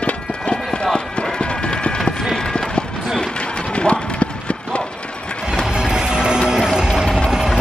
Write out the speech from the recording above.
Competitors ready. 3, 2, 1, go!